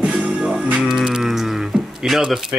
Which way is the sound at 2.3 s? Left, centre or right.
Centre.